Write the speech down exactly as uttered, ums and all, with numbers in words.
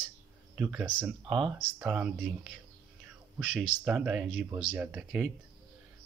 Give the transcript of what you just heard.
دوو کەسن، are standing. وشەی stand ing بۆ زیاد دەکەیت.